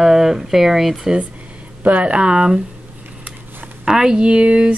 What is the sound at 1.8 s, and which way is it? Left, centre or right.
Speech, right.